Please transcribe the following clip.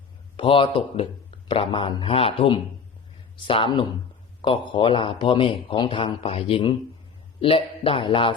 พอตกดึกประมาณ5 ทุ่ม สามหนุ่มก็ขอลาพ่อแม่ของทางฝ่ายหญิง และได้ลา